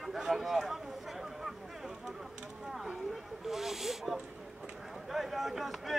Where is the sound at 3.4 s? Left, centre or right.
Centre.